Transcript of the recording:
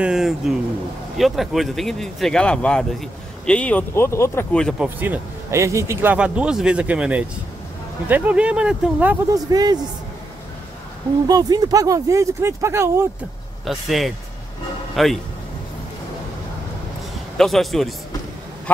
E outra coisa, tem que entregar lavada. E aí, outra coisa pra oficina, aí a gente tem que lavar duas vezes a caminhonete. Não tem problema, né? Então lava duas vezes. O Malvino paga uma vez, o cliente paga outra. Tá certo. Aí. Então, senhoras e senhores,